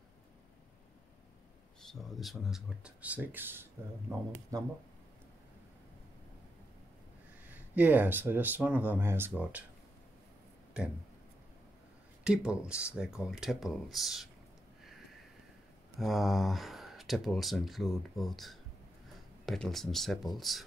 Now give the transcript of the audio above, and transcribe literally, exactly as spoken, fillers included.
So this one has got six, the normal number. Yeah, so just one of them has got ten. Tepals, they're called tepals. Uh, tepals include both petals and sepals.